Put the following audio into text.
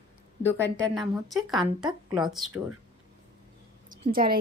দোকানটার নাম হচ্ছে কান্তা ক্লথ স্টোর। যারা